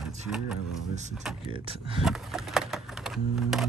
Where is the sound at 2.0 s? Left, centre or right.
Centre.